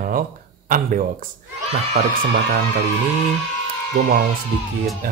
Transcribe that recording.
Unbewox. Nah, pada kesempatan kali ini gue mau sedikit